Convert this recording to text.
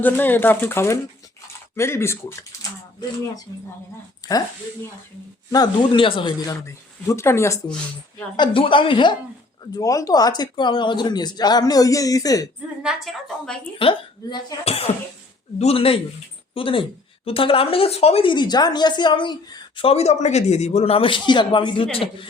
জন্য এটা আপনি খাবেন, মেরি বিস্কুট। দুধ নিয়ে আসুনি তাহলে না? হ্যাঁ। দুধ নিয়ে আসুনি? না, দুধ নিয়ে আসা হয়নি জানো, দুধটা নিয়ে আসতে হবে। আর দুধ আমি, হ্যাঁ, জল তো আছে একটু, আমি আমার জন্য নিয়ে এসেছি। আর আপনি ওই ইয়ে দিয়েছে। দুধ আছে না তোমার ব্যাগে? হ্যাঁ? দুধ আছে না তোমার ব্যাগে? দুধ নেই, দুধ নেই। দুধ থাকলে আপনাকে সবই দিয়ে দিই, যা নিয়ে আসি আমি সবই তো আপনাকে দিয়ে দিই। বলুন আমি কী রাখবো? আমি দুধ।